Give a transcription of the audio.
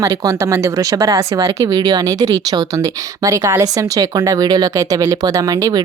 మరి కొంతమంది వృషభ రాశి వారికి వీడియో అనేది రీచ్ అవుతుంది. మరి ఆలస్యం చేయకుండా వీడియోలోకి అయితే వెళ్ళిపోదామండి.